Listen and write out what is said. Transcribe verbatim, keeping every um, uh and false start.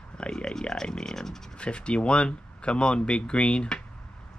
Ay, ay, ay, man. fifty-one. Come on, big green.